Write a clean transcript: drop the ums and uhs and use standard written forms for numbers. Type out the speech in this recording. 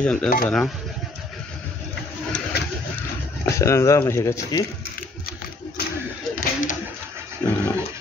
Ɗinsa nan. Nan za mu shiga ciki.